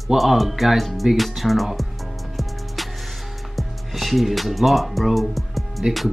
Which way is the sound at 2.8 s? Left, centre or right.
Centre.